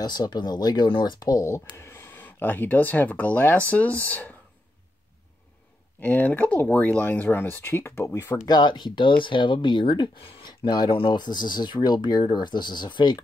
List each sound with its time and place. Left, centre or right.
0.0 s speech: left
1.8 s speech: left
5.9 s speech: left
8.5 s speech: left